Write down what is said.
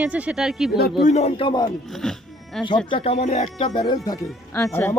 সেটা আর কি বলবো। তুই নন কামান, সবটা কামানে একটা ব্যারেল থাকে। আচ্ছা।